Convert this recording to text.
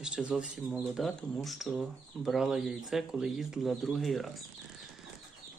Ще зовсім молода, тому що брала яйце, коли їздила другий раз.